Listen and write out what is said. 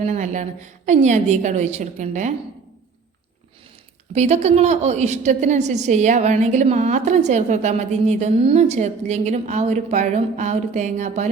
നല്ലതാണ്. അത് ഞാൻ അതിലേക്കാണ് ഒഴിച്ചു കൊടുക്കണ്ടേ. അപ്പോൾ ഇതൊക്കെ നിങ്ങൾ ഇഷ്ടത്തിനനുസരിച്ച് ചെയ്യുക. വേണമെങ്കിൽ മാത്രം ചേർത്ത് കൊടുത്താൽ മതി. ഇനി ഇതൊന്നും ചേർത്തില്ലെങ്കിലും ആ ഒരു പഴം ആ ഒരു തേങ്ങാപ്പാലും.